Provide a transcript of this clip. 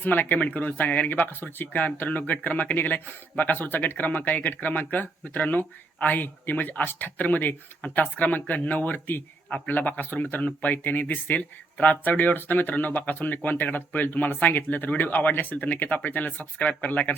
मला कमेंट करून सांगा. कारण की बकासूरची का मित्रांनो गट क्रमांक निघालाय. बकासूरचा गट क्रमांक आहे, गट क्रमांक मित्रांनो आहे ते म्हणजे 78मध्ये आणि तास क्रमांक 9वरती आपल्याला बकासूर मित्रांनो पैत्याने दिसेल. तर आजचा व्हिडिओ एवढाच होता मित्रांनो. बकासूरने कोणत्या गटात पळेल तुम्हाला सांगितलं. तर व्हिडिओ आवडले असेल तर नक्कीच आपल्या चॅनल सबस्क्राईब करा, लाईक.